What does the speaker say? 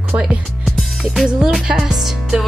Quite, it goes a little past.